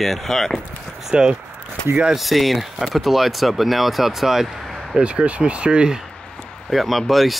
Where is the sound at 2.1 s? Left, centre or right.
Centre.